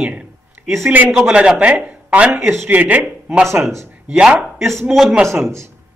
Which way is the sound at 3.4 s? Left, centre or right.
Right.